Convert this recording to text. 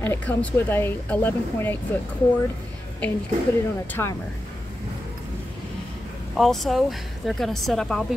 And it comes with a 11.8 foot cord, and you can put it on a timer. Also, they're going to set up, I'll be